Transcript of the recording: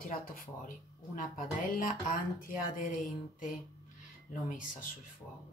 Tirato fuori una padella antiaderente, l'ho messa sul fuoco.